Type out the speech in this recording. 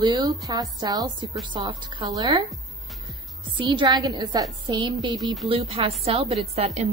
Blue pastel, super soft color. Seadragon is that same baby blue pastel, but it's that